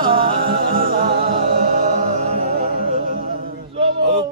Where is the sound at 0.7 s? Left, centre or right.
Right.